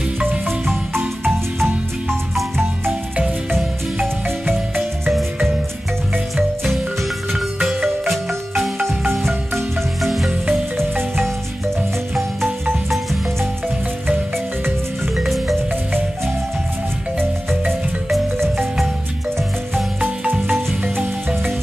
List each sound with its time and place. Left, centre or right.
0.2 s marimba: right
1.6 s music: centre
4.5 s music: right
6.3 s music: centre
9.0 s marimba: centre
15.1 s marimba: centre
17.2 s marimba: centre